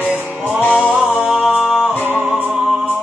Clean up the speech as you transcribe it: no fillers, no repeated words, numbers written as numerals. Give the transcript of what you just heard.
มอง